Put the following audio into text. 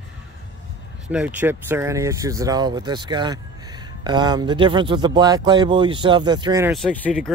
There's no chips or any issues at all with this guy. The difference with the Blacklabel, you still have the 360 degree.